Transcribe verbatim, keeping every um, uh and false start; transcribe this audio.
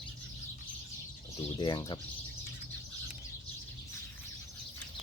ประดูแดงครับ